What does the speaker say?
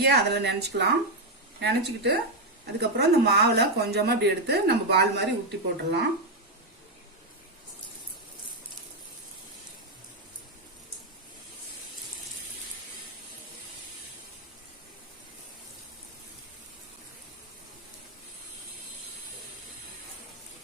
அதில் நினச்சிக்கலாம். நினச்சிக்கிட்டு அதுக்கப்புறம் இந்த மாவில் கொஞ்சமாக இப்படி எடுத்து நம்ம பால் மாதிரி உருட்டி போட்டுடலாம்.